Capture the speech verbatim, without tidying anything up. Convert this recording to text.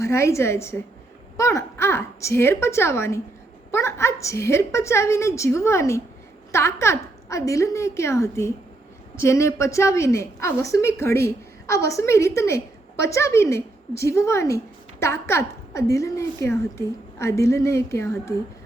ભરાઈ જાય છે. પણ આ ઝેર પચાવવાની, પણ આ ઝેર પચાવીને જીવવાની તાકાત આ દિલને ક્યાં હતી? જેને પચાવીને આ વસમી ઘડી, આ વસમી રીતને પચાવીને જીવવાની તાકાત આ દિલને ક્યાં હતી? આ દિલને ક્યાં હતી?